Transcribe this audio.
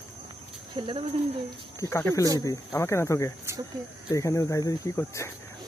ফেলে দেবো কিন্তু। কি, কাকে ফেলে দিবি? আমাকে না তোকে? তোকে। তো এখানে দাঁড়িয়ে দাঁড়িয়ে কি করছে?